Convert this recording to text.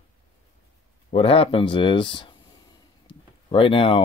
What happens is, right now